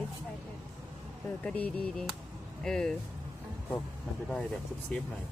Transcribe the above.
เออ ก็ดีดีดี เออ ก็มันจะได้แบบ safe ๆหน่อย